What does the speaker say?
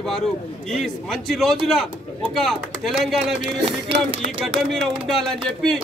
వారు ఈ మంచి రోజున ఒక తెలంగాణ వీరుని విగ్రహం ఈ గడ్డ మీద ఉండాలని చెప్పి.